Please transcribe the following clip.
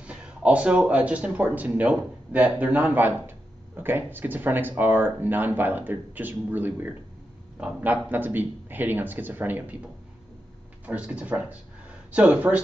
Also, just important to note that they're nonviolent, okay? Schizophrenics are nonviolent. They're just really weird. Not to be hating on schizophrenia people or schizophrenics. So the first